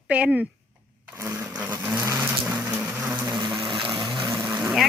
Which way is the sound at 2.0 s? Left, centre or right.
Right.